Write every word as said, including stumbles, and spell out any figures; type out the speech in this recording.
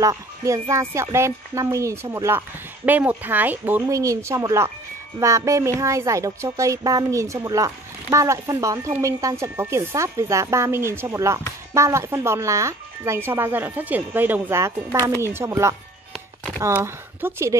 Lọ. Liền da sẹo đen năm mươi nghìn cho một lọ. bê một Thái bốn mươi nghìn cho một lọ. Và bê mười hai giải độc cho cây ba mươi nghìn cho một lọ. Ba loại phân bón thông minh tan chậm có kiểm soát với giá ba mươi nghìn cho một lọ. Ba loại phân bón lá dành cho ba giai đoạn phát triển của cây đồng giá cũng ba mươi nghìn cho một lọ. À, thuốc trị.